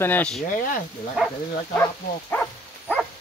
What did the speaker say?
Finish. Yeah. They like to hop walk.